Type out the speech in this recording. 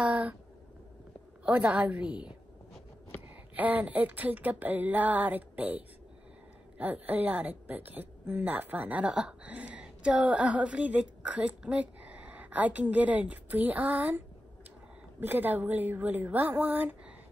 Or the RV. And it takes up a lot of space. Like, a lot of space. It's not fun at all. So hopefully this Christmas I can get a free arm, because I really, really want one.